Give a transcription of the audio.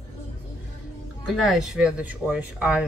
Gleich werde ich euch allen.